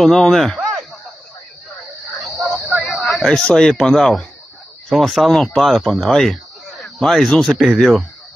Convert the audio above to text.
Não, né? É isso aí, Pandal. São Gonçalo não para, Pandal. Aí. Mais um você perdeu.